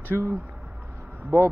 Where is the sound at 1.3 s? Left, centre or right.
Right.